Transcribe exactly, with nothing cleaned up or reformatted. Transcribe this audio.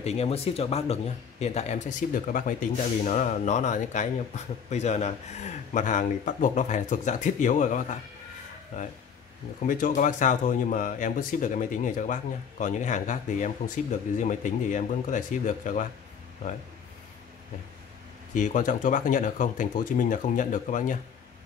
Tính em muốn ship cho bác được nhá. Hiện tại em sẽ ship được các bác máy tính, tại vì nó là nó là những cái bây giờ là mặt hàng thì bắt buộc nó phải thuộc dạng thiết yếu rồi các bác ạ. Đấy. Không biết chỗ các bác sao thôi, nhưng mà em vẫn ship được cái máy tính này cho các bác nhé. Còn những cái hàng khác thì em không ship được, riêng máy tính thì em vẫn có thể ship được cho các bác. Đấy. Chỉ quan trọng cho bác có nhận được không, thành phố Hồ Chí Minh là không nhận được các bác nhé.